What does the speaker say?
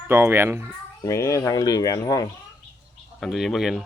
ต่อแหวนแหมทางลือแหวนห้อง อันตัวนี้บ่เห็น